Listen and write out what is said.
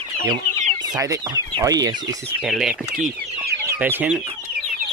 Eu sai daí. Olha esses pelecos aqui. Parecendo.